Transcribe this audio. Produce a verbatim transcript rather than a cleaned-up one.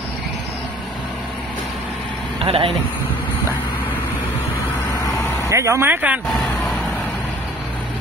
Ở đây đi. Cái vỏ mát anh.